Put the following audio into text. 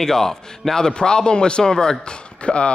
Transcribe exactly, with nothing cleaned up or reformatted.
Golf. Now the problem with some of our uh,